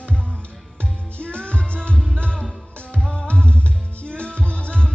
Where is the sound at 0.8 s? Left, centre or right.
Left.